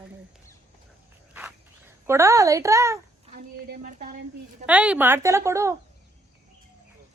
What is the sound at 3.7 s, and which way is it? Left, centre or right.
Speech, right.